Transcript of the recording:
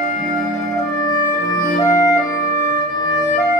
(no speech)